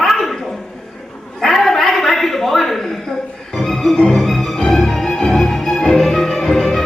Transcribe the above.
പിടിച്ചോ. സാറിന്റെ bag pack ചെയ്ത് പോകാൻ.